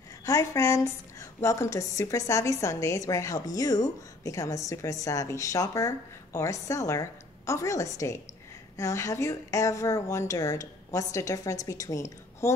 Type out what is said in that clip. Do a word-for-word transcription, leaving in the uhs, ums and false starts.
Hi friends, welcome to Super Savvy Sundays, where I help you become a super savvy shopper or seller of real estate. Now, have you ever wondered what's the difference between home